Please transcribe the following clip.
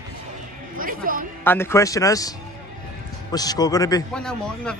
And the question is, what's the score going to be? 1-0 Morton.